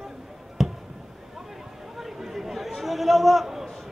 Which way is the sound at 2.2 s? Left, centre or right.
Centre.